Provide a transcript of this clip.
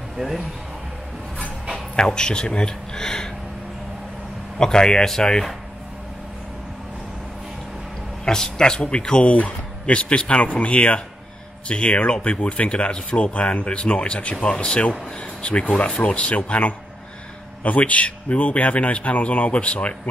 Ouch, just hit my head. Okay, yeah, so that's what we call this panel from here to here. A lot of people would think of that as a floor pan, but it's not. It's actually part of the sill. So we call that floor to sill panel, of which we will be having those panels on our website.